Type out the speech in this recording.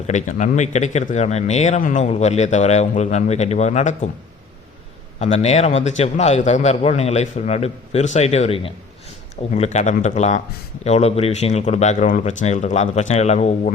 கிடைக்கும். நன்மை கிடைக்கிறதுக்கான நேரம் இன்னும் உங்களுக்கு வரலையே தவிர உங்களுக்கு நன்மை கண்டிப்பாக நடக்கும். அந்த நேரம் வந்துச்சு அப்படின்னா அதுக்கு தகுந்தாற்போல் நீங்கள் லைஃப் நடு பெருசாகிட்டே வருவீங்க. உங்களுக்கு கடன் இருக்கலாம், எவ்வளோ பெரிய விஷயங்கள் கூட பேக்ரவுண்டில் பிரச்சனைகள் இருக்கலாம். அந்த பிரச்சனைகள் எல்லாமே ஒவ்வொன்றா.